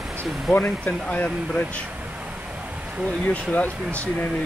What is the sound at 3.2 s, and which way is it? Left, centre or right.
Speech, left.